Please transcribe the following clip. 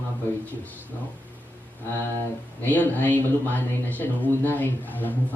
Mga virtues, no? At ngayon ay malumanay na siya. Nung una ay, alam mo,